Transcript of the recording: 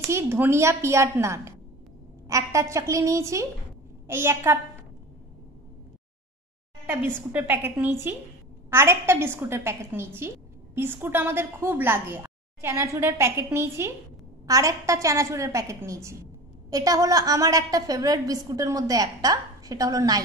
ধনিয়া পিয়াট নাট, একটা চাকলি নিয়েছি, এই এক কাপ একটা বিস্কুটের প্যাকেট নিয়েছি, আর একটা বিস্কুটের প্যাকেট নিয়েছি। বিস্কুট আমাদের খুব লাগে। চানাচুরের প্যাকেট নিয়েছি, আর একটা চানাচুরের প্যাকেট নিয়েছি। এটা হলো আমার একটা ফেভারিট বিস্কুটের মধ্যে একটা, সেটা হলো নাইট।